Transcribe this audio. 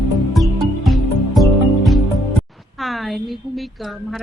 हाय, मी भूमिका.